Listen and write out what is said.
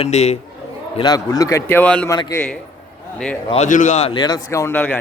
అండి. ఇలా గుళ్ళు కట్టేవాళ్ళు మనకి రాజులుగా, లీడర్స్గా ఉండాలి. కానీ.